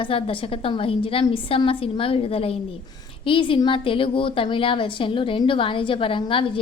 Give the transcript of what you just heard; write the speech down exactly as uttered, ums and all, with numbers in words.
ప్రసాద్ దర్శకత్వం వహించిన మిస్సమ్మ సినిమా విడుదలైంది. ఈ సినిమా తెలుగు, తమిళ వెర్షన్లు రెండూ వాణిజ్యపరంగా విజయం.